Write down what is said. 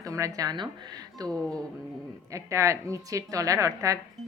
তোমরা জানো। তো একটা নিচের তলার, অর্থাৎ